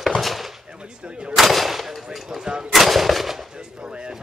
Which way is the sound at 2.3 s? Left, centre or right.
Right.